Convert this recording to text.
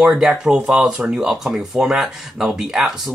More deck profiles for the new upcoming format. That will be absolutely